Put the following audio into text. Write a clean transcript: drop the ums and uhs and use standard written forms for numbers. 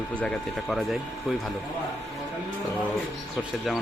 অল্প জায়গাতে এটা করা যায়, খুবই ভালো। তো খোরশেদ জামান।